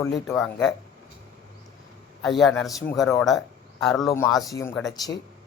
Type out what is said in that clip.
சொல்லிட்டு வாங்க. ஐயா நரசிம்ஹரோட அருளும் ஆசியும் கிடச்சி.